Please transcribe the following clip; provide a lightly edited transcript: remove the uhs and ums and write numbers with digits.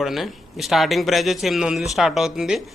ఈ starting price వచ్చి 800 start అవుతుంది.